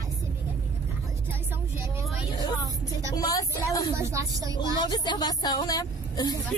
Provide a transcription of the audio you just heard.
Amiga Carla, que elas são gêmeas. Uma observação, né?